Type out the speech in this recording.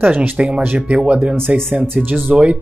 A gente tem uma GPU Adreno 618.